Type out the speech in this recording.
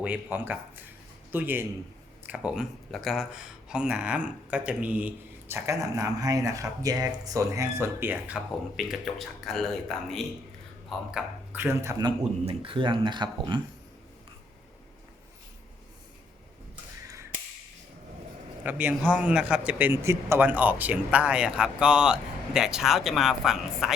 เวฟพร้อมกับ ตู้เย็นครับผม แล้วก็ห้องน้ำก็จะมีฉากกั้นอาบน้ำให้นะครับ แยกโซนแห้งโซนเปียกครับผมเป็นกระจกฉากกั้นเลยตามนี้ พร้อมกับเครื่องทำน้ำอุ่นหนึ่งเครื่องนะครับผม ระเบียงห้องนะครับจะเป็นทิศตะวันออกเฉียงใต้อะครับ ก็แดดเช้าจะมาฝั่งซ้าย